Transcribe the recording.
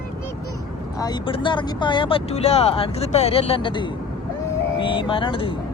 ഇവിടുന്ന് ഇറങ്ങി പായാൻ പറ്റൂല. എനിക്കിത് പേരല്ല എന്റേത്, വിമാനാണിത്.